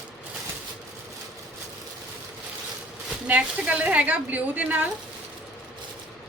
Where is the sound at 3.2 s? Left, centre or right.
Centre.